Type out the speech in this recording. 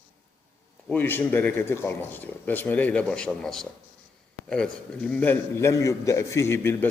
O işin bereketi kalmaz diyor. Besmele ile başlanmazsa. Evet. Lem yubde fihi bil.